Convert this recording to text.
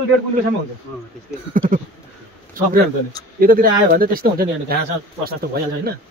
1.5 क्विन्टलसम्म हुन्छ। सप्रिया हुन्छ नि। यतातिर आयो भने त त्यस्तो हुन्छ नि, अनि घाँस प्रशस्त भइहाल्छ होइन।